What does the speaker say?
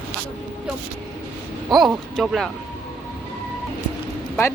จบ โอ้ จบแล้ว